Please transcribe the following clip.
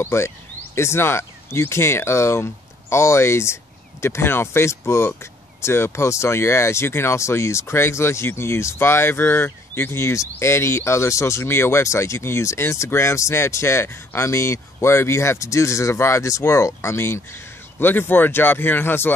But it's not, you can't always depend on Facebook to post on your ads. You can also use Craigslist, you can use Fiverr, you can use any other social media website. You can use Instagram, Snapchat, I mean, whatever you have to do to survive this world. I mean, looking for a job here in Huntsville.